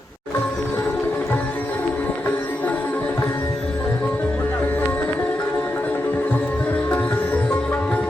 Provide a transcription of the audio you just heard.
(no speech)